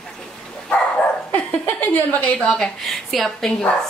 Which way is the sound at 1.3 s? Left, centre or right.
Left.